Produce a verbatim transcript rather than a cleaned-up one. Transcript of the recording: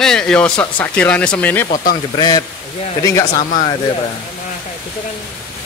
Yo sakirane semene potong jebret. Iya, Jadi nggak sama itu ya, Pak. Sama kayak gitu kan.